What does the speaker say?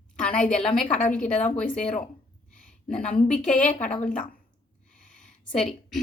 ஆனால் இது எல்லாமே கடவுள்கிட்ட தான் போய் சேரும். இந்த நம்பிக்கையே கடவுள் தான். சரி.